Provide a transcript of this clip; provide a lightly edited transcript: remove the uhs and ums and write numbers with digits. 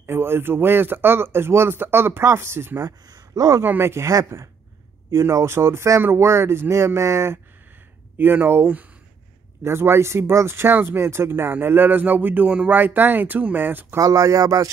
As well as the other prophecies, man. Lord gonna make it happen. You know, so the family word is near, man. You know, that's why you see brothers' channels being taken down. They let us know we doing the right thing too, man. So call out y'all about.